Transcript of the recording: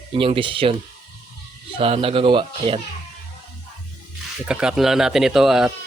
Inyong desisyon sa nagagawa. Ayan. Ika-cut na lang natin ito at